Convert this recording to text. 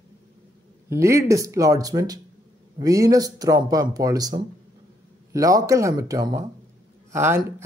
Lead dislodgement, venous thromboembolism, local hematoma, and